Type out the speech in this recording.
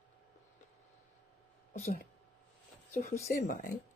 Og så får se meg.